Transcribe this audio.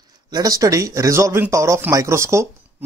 Let us study resolving power of microscope.